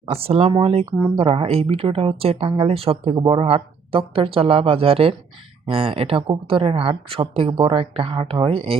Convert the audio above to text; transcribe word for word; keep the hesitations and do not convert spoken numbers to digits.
আসসালামু আলাইকুম বন্ধুরা, এই ভিডিওটা হচ্ছে টাঙ্গাইলের সব থেকে বড় হাট তক্তারচালা বাজারের। এটা কবুতরের হাট, সব থেকে বড় একটা হাট হয়। এই।